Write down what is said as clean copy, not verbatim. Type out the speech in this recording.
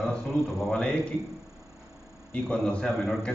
Absoluto va a valer x y cuando sea menor que